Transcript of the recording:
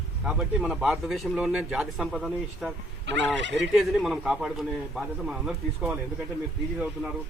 కాబట్టి మన భారతదేశంలో ఉన్న జాతి సంపదని, మన హెరిటేజ్ని మనం కాపాడుకునే బాధ్యత మనం అందరూ తీసుకోవాలి. ఎందుకంటే మీరు పీజీ చదువుతున్నారు.